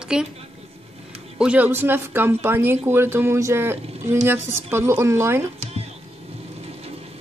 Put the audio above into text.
Už jsme v kampani kvůli tomu, že nějak se spadlo online.